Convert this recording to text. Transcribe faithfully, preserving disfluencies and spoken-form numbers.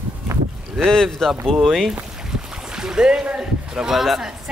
Ê, vida boa, hein? Estudei, né? Trabalhar. Nossa,